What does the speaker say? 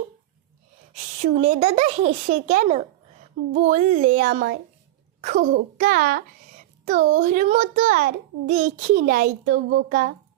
শুনে দাদা হেসে কেন বললে আমায়, খোকা তোর মতো আর দেখি নাই তো বোকা।